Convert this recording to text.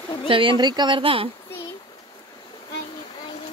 Está bien rica, ¿verdad? Sí. Ay, ay.